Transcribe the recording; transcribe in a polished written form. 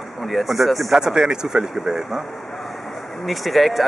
Und jetzt Und den Platz habt ihr ja nicht zufällig gewählt, ne? Nicht direkt.